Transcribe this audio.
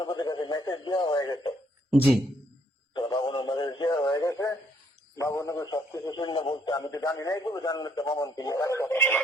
কাছে মেসেজ দেওয়া হয়ে গেছে। জি। তো বাবুনগর মেসেজ দেওয়া হয়ে গেছে, বাবুনগর সবকিছু শুনে বলতে আমি তো জানি না, এগুলো জানলে তো মামন তিনি।